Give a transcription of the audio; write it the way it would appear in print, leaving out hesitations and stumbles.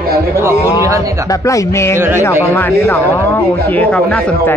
เพราะว่าคนอยู่หั้นนี่กะ แบบไร่แมงนี่เนาะ ประมาณนี้เนาะ อ๋อ โอเคครับ น่าสนใจ